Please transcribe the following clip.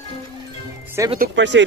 Sempre eu tô com parceria.